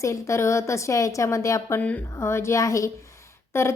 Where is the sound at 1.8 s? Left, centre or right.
Left.